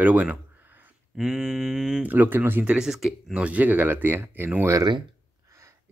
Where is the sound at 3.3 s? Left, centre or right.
Right.